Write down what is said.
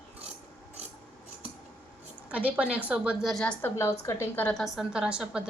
कधी पण एकसोबत जर जास्त ब्लाऊज कटिंग करत असाल तर अशा पद्धतीने.